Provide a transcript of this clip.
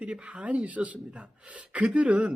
많이 있었습니다. 그들은